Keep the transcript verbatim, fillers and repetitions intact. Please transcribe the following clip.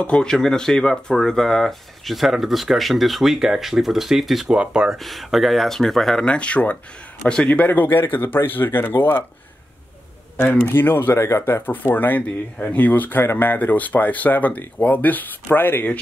Coach, I'm gonna save up for the, just had a discussion this week actually for the safety squat bar. A guy asked me if I had an extra one. I said, you better go get it because the prices are gonna go up. And he knows that I got that for four ninety, and he was kind of mad that it was five seventy. Well, this Friday, it